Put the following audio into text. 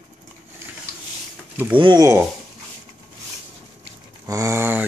너 뭐 먹어? 아.